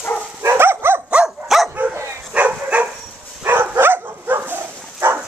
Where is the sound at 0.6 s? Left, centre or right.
Right.